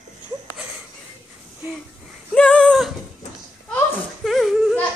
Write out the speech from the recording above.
No! Oh!